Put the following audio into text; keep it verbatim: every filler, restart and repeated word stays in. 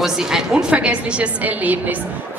Wo sie ein unvergessliches Erlebnis.